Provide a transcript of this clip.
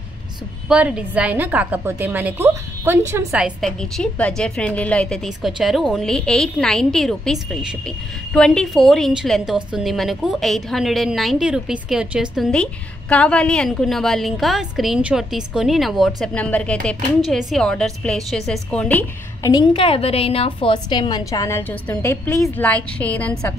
Super design, కాకపోతే మనకు కొంచెం సైజ్ తగ్గించి బడ్జెట్ ఫ్రెండ్లీలో అయితే తీసుకొచ్చారు. Only 890 rupees free shipping. 24 inch length వస్తుంది మనకు, 890 రూపీస్కే వచ్చేస్తుంది. కావాలి అనుకున్న వాళ్ళు ఇంకా స్క్రీన్ షాట్ తీసుకొని నా వాట్సాప్ నెంబర్కి అయితే పింగ్ చేసి ఆర్డర్స్ ప్లేస్ చేసేసుకోండి. అండ్ ఇంకా ఎవరైనా ఫస్ట్ టైం మన ఛానల్ చూస్తుంటే please like, share and subscribe.